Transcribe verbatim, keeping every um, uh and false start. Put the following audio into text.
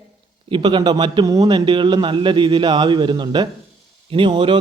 ഇപ്പോൾ കണ്ടോ, മറ്റ് മൂന്ന് എൻഡുകളിലും നല്ല രീതിയിൽ ആവി വരുന്നുണ്ട്. ഇനി ഓരോ